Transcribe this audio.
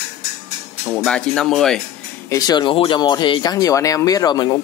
013950. Thì sườn của Hu 1 thì chắc nhiều anh em biết rồi, mình cũng.